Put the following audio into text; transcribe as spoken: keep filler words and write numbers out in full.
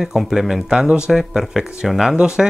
Complementándose, perfeccionándose.